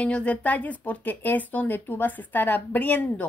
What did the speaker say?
Pequeños detalles, porque es donde tú vas a estar abriendo.